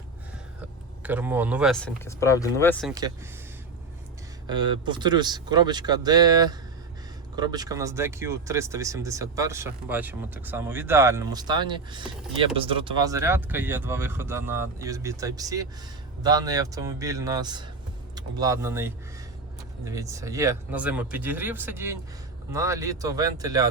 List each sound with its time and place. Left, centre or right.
1.0 s speech: centre
4.4 s speech: centre